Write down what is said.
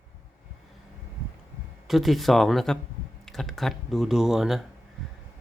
ชุดที่สองนะครับ คัดดูเอานะ